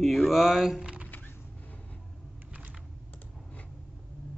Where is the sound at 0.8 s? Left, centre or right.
Right.